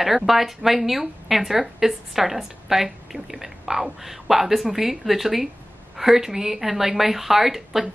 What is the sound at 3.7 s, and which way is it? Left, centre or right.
Speech, right.